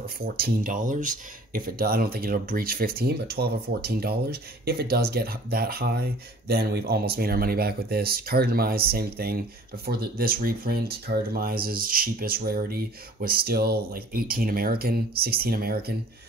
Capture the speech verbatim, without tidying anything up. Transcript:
Or fourteen dollars. If it does, I don't think it'll breach fifteen, but twelve or fourteen dollars. If it does get that high, then we've almost made our money back with this. Card Demise, same thing. Before the, this reprint, Card Demise's cheapest rarity was still like eighteen American, sixteen American.